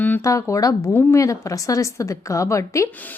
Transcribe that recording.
అంతా కూడా భూమి మీద ప్రసరిస్తుంది కాబట్టి.